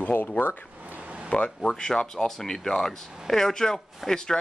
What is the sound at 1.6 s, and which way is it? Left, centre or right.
Speech, centre.